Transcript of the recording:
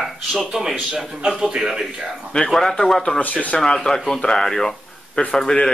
Sottomessa al potere americano. Nel 1944 ne scrisse un'altra al contrario, per far vedere.